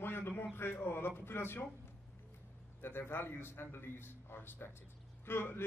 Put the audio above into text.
Moyen de montrer à la population that their values and beliefs are respected. Que les